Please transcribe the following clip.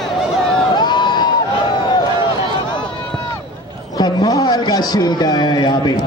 कमाल का शूट आया यहाँ पे।